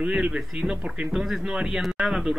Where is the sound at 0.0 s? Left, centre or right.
Centre.